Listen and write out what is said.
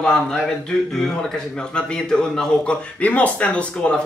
Och Anna, jag vet, du håller kanske inte med oss, men att vi inte unnar HK. Vi måste ändå skåla för.